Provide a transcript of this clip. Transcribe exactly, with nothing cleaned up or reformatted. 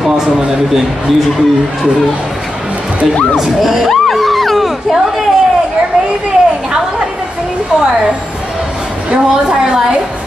Awesome on everything, Musically, Twitter. Thank you guys. Hey, you killed it! You're amazing! How long have you been singing for? Your whole entire life?